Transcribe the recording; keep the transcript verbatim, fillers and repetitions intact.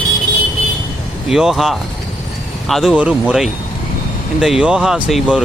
யோகா அது ஒரு முறை. இந்த யோகா செய்பவர்கள்.